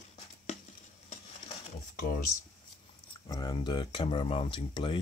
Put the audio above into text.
Of course, and the camera mounting plate.